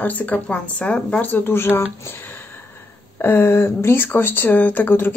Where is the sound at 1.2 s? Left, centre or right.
Left.